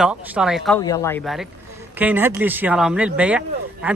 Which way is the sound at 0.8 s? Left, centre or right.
Centre.